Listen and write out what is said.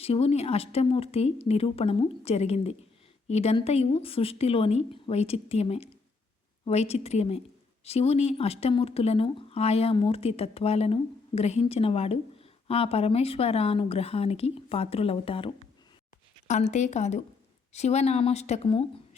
శివుని అష్టమూర్తి నిరూపణము జరిగింది. ఇదంతయు సృష్టిలోని వైచిత్ర్యమే. శివుని అష్టమూర్తులను, ఆయా మూర్తి తత్వాలను గ్రహించినవాడు ఆ పరమేశ్వరానుగ్రహానికి పాత్రులవుతారు. అంతేకాదు, శివనామాష్టకము,